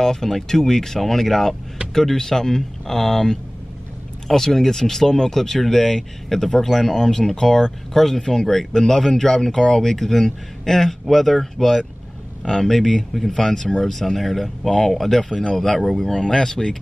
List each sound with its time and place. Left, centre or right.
0.0 s speech: centre
13.9 s speech: centre